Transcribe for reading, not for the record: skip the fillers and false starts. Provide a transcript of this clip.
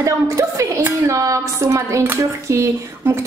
هذا مكتوب فيه inox و made in Turkey.